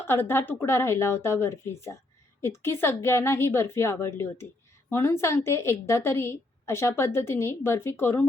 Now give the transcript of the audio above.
अर्धा तुकडा राहिला होता बर्फीचा. इतकी सगळ्यांना ही बर्फी आवडली होती. म्हणून सांगते, एकदा तरी अशा पद्धतीने बर्फी करून.